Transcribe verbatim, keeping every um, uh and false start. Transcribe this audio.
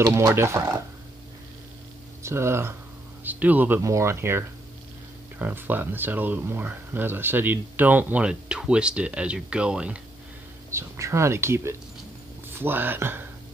Little more different. Let's, uh, let's do a little bit more on here. Try and flatten this out a little bit more. And as I said, you don't want to twist it as you're going. So I'm trying to keep it flat.